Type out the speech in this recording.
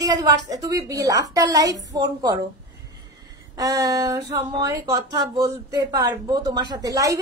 ঠিক আছে, তুমি after live phone করো, সময় কথা বলতে পারবো তোমার সাথে লাইভে।